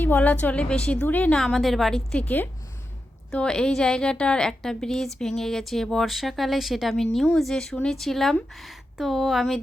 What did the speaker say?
বলা চলে, বেশি দূরে না আমাদের বাড়ির থেকে। তো এই জায়গাটার একটা ব্রিজ ভেঙে গেছে বর্ষাকালে, সেটা আমি নিউজে শুনেছিলাম। তো আমি।